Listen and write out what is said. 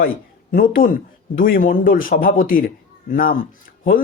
নতুন দুই মণ্ডল সভাপতির নাম।